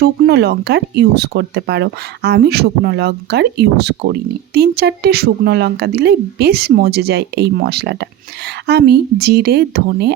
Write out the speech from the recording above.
শুকনো লঙ্কার ইউজ করতে পারো। আমি শুকনো লঙ্কার ইউজ করিনি। 3-4টে শুকনো লঙ্কা দিলেই বেশ মজে যায় এই মশলাটা। আমি জিরে, ধনে।